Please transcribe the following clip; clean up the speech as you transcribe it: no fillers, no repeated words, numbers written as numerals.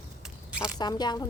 ผักสามอย่างเท่า